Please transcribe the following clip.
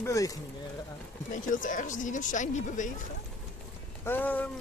Beweging meer. Denk je dat er ergens dino's zijn die bewegen?